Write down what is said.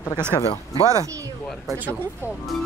Pra Cascavel. Bora? Partiu. Bora. Partiu. Eu tô com fome.